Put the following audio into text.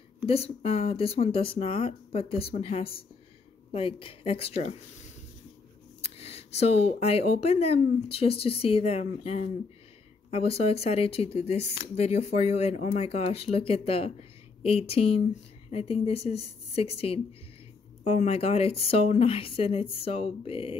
This one does not, but this one has like extra. So I opened them just to see them, and I was so excited to do this video for you. And oh my gosh, look at the 18. I think this is 16. Oh my god, it's so nice and it's so big.